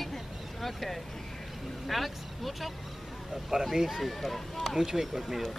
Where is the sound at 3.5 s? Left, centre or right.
Centre.